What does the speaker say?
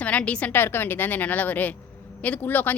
வேணாம், டீசெண்டாக இருக்க வேண்டியதானே நல்லவர். எதுக்கு உள்ளே உட்காந்து?